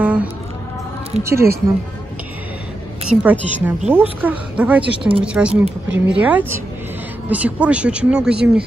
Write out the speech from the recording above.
Интересно. Симпатичная блузка. Давайте что-нибудь возьмем попримерять. До сих пор еще очень много зимних.